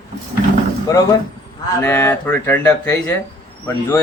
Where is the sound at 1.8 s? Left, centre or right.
Centre.